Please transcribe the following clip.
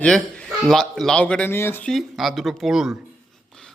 যে লাউ কেটে নিয়ে এসেছি আর দুটো পড়ুল।